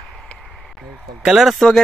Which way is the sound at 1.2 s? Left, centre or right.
Centre.